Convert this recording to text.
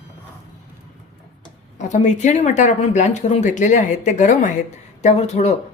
आता मेथी आणि मटार आपण ब्लांच करून घेतलेले आहेत, ते गरम आहेत, त्यावर थोडं.